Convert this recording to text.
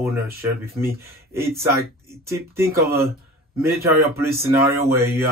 Owner shared with me. It's like, think of a military or police scenario where you